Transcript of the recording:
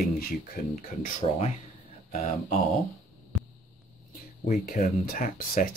Things you can try are, we can tap